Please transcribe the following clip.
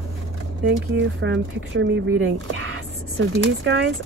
Thank you from Picture Me Reading. Yes. So these guys